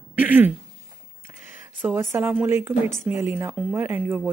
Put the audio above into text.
So assalamu alaikum, it's me Aleena Umar and you're